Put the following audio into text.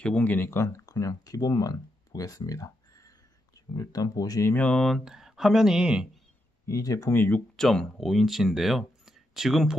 개봉기니까 그냥 기본만 보겠습니다. 지금 일단 보시면 화면이 이 제품이 6.5인치인데요. 지금